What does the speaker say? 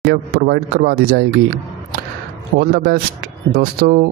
Provide करवा दी जाएगी। All the best दोस्तों।